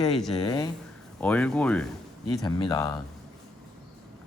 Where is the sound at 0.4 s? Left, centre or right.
Centre.